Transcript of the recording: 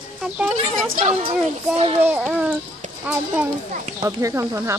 Oh, here comes one hopping.